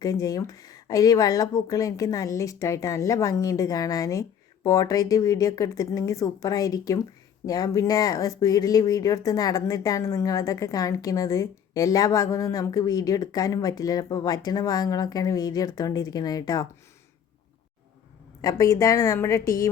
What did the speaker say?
ചെയ്യും. അതിൽ ഈ വെള്ളപ്പൂക്കൾ എനിക്ക് നല്ല ഇഷ്ടമായിട്ട് നല്ല ഭംഗിയുണ്ട് കാണാൻ. പോർട്രേറ്റ് വീഡിയോ ഒക്കെ എടുത്തിട്ടുണ്ടെങ്കിൽ സൂപ്പറായിരിക്കും. ഞാൻ പിന്നെ സ്പീഡിൽ വീഡിയോ എടുത്ത് നടന്നിട്ടാണ് നിങ്ങളതൊക്കെ കാണിക്കുന്നത്. എല്ലാ ഭാഗമൊന്നും നമുക്ക് വീഡിയോ എടുക്കാനും പറ്റില്ലല്ലോ. അപ്പോൾ പറ്റുന്ന ഭാഗങ്ങളൊക്കെയാണ് വീഡിയോ എടുത്തുകൊണ്ടിരിക്കുന്നത് കേട്ടോ. അപ്പോൾ ഇതാണ് നമ്മുടെ ടീം.